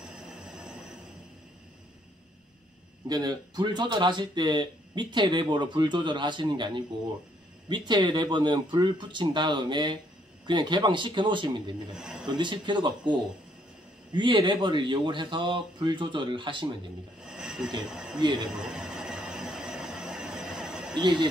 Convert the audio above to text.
이제는 불 조절하실 때 밑에 레버로 불 조절을 하시는 게 아니고 밑에 레버는 불 붙인 다음에 그냥 개방시켜 놓으시면 됩니다. 건드실 필요가 없고 위에 레버를 이용을 해서 불 조절을 하시면 됩니다. 이렇게 위에 레버로. 이게 이제